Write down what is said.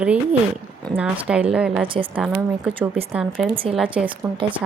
నా స్టైల్లో ఎలా చేస్తానో మీకు చూపిస్తాను ఫ్రెండ్స్. ఇలా చేసుకుంటే.